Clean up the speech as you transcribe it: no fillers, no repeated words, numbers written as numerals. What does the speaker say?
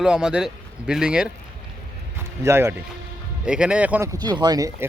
হলো আমাদের বিল্ডিংয়ের জায়গাটি। এখানে এখনও কিছুই হয়নি।